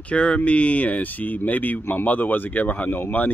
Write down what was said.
Care of me, and she maybe my mother wasn't giving her no money.